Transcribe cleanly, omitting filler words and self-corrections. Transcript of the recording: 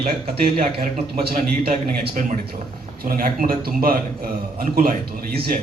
ಇಲ್ಲ, ಕಥೆಯಲ್ಲಿ ಆ ಕ್ಯಾರೆಕ್ಟರ್ ತುಂಬ ಚೆನ್ನಾಗಿ ನೀಟಾಗಿ ನಂಗೆ ಎಕ್ಸ್ಪ್ಲೈನ್ ಮಾಡಿದ್ರು. ಸೊ ನಂಗೆ ಆ್ಯಕ್ಟ್ ಮಾಡೋಕ್ಕೆ ತುಂಬ ಅನುಕೂಲ ಆಯಿತು, ಅಂದರೆ ಈಸಿ ಆಯಿತು.